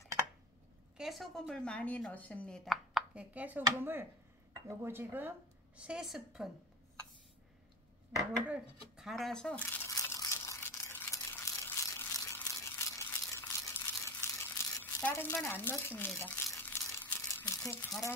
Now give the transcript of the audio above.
깨소금을 많이 넣습니다. 깨소금을 요거 지금 3스푼 요거를 갈아서 다른 건 안 넣습니다. 이렇게 갈아.